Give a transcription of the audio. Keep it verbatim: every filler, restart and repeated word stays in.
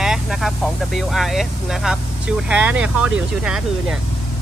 นะครับของ ดับเบิลยู อาร์ เอส นะครับ ชิวแท้เนี่ยข้อดีของชิวแท้คือเนี่ย